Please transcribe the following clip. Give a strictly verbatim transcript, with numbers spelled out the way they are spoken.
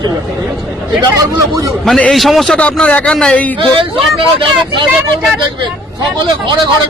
এই ব্যাপারগুলো বুঝুন। মানে এই সমস্যাটা আপনার একার না, এই এই আপনারা যাবেন, সার্ভে করবেন, দেখবেন সকলে ঘরে ঘরে।